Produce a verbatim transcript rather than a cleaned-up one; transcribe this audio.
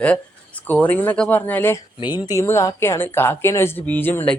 Scoring എന്നൊക്കെ പറഞ്ഞാൽ main theme കാക്കയാണ്. കാക്കേനെ വെച്ചിട്ട് B G M ഉണ്ടാക്കി.